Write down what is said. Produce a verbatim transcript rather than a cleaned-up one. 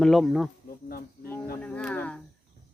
มันล่มเนาะ ลบน้ำลิงน้ำหนูน้ำ.